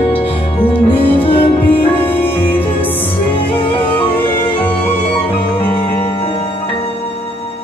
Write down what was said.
Will never be the same.